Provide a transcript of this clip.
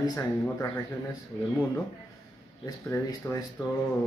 En otras regiones del mundo es previsto esto.